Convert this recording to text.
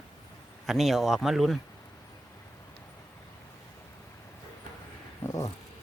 อันนี้เอาออกมาลุ้น โอ้